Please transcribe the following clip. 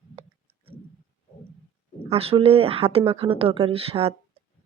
আসলে হাতে মাখানো তরকারির স্বাদ।